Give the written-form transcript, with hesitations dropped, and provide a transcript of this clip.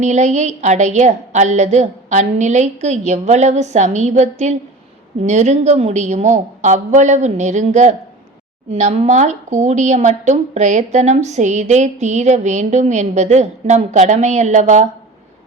அந்நிலையை அடைய அல்லது அந்நிலைக்கு எவ்வளவு சமீபத்தில் நெருங்க முடியுமோ அவ்வளவு நெருங்க நம்மால் கூடியமட்டும் பிரயத்தனம் செய்தே தீர வேண்டும் என்பது நம் கடமையல்லவா?